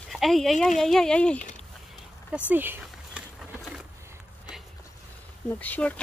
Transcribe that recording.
Ay, ay, ay, ay, ay, ay. Kasi nag-short.